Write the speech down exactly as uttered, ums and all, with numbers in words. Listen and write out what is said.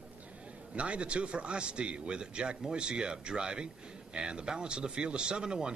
Nine to two for Asti with Jack Moiseyev driving, and the balance of the field is seven to one.